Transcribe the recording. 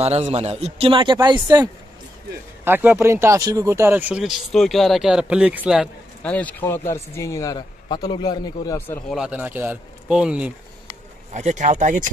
Mana ikki aka paysi. Akvaprint обшивка ko'tarib tushirgich стойка lar akalar, plexlar. Mana ichki holatlari, сиденья lari, потолок larini ko'ryapsizlar holatini akalar. Полный. Aka, kaltagi.